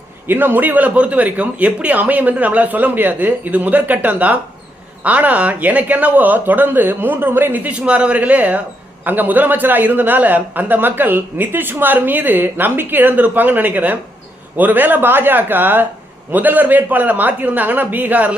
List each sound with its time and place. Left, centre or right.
0.3 s a man's voice: right
7.7 s a man's voice: centre